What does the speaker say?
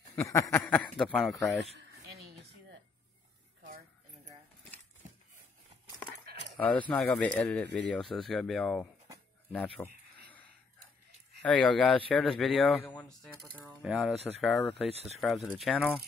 The final crash. Annie, you see that car in the grass? This is not going to be an edited video, so it's going to be all natural. There you go, guys. Share this video. Be the one to stay up with her all If you're not a subscriber, please subscribe to the channel.